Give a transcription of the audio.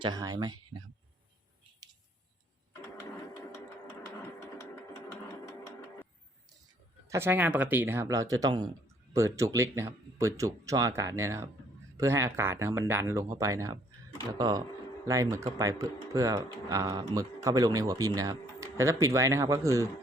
จะหายไหมนะครับ ถ้าใช้งานปกตินะครับ เราจะต้องเปิดจุกเล็กนะครับ เปิดจุกช่องอากาศเนี่ยนะครับ เพื่อให้อากาศนะครับมันดันลงเข้าไปนะครับ แล้วก็ไล่หมึกเข้าไปเพื่อ หมึกเข้าไปลงในหัวพิมพ์นะครับ แต่ถ้าปิดไว้นะครับก็คือ